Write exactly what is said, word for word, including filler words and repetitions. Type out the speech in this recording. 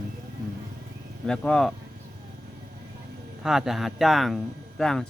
อืม แล้วก็ ถ้าจะหาจ้างจ้าง